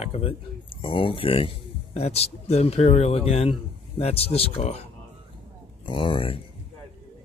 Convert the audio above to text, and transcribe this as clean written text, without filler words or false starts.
Of it. Okay. That's the Imperial again. That's this car. All right.